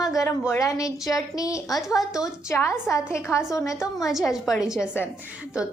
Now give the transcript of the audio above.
ગરમ વડાની ચટણી અથવા તો ચા સાથે ખાશો ને તો મજા જ પડી જશે. તો.